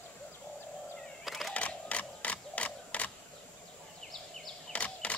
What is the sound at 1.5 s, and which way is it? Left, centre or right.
Camera, left.